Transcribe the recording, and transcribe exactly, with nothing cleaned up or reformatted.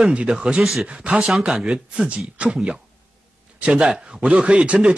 问题的核心是他想感觉自己重要。现在我就可以针对。